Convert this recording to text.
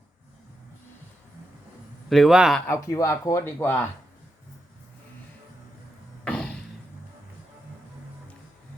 หรือว่าเอา QR code ดีกว่า